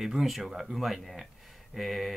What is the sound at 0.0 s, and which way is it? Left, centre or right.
A man's voice, centre.